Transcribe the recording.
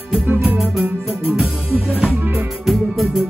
Yo de alabanza, una cucharita y después el